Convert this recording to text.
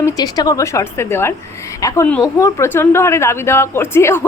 আমি চেষ্টা করবো শর্টসে দেওয়ার। এখন মোহর প্রচণ্ড হারে দাবি দেওয়া করছে।